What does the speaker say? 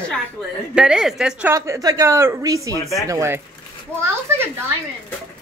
Chocolate. That is. That's chocolate. It's like a Reese's in a way. Well, that looks like a diamond.